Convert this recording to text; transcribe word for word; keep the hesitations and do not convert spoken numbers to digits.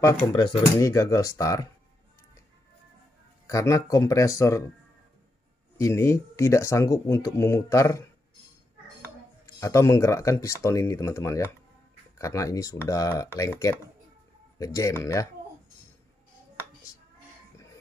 Kompresor ini gagal start? Karena kompresor ini tidak sanggup untuk memutar atau menggerakkan piston ini teman-teman ya. Karena ini sudah lengket, ngejam ya.